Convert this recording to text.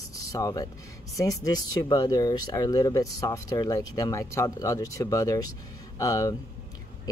Solve it. Since these two butters are a little bit softer like than my other two butters,